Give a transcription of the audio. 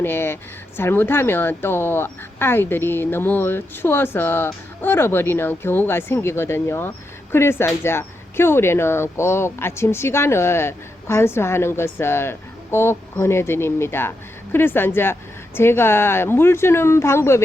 잘못하면 또 아이들이 너무 추워서 얼어버리는 경우가 생기거든요. 그래서 이제 겨울에는 꼭 아침 시간을 관수하는 것을 꼭 권해드립니다. 그래서 이제 제가 물 주는 방법에